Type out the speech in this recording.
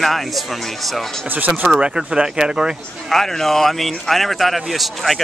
Nines for me. So, is there some sort of record for that category? I don't know. I mean, I never thought I'd be a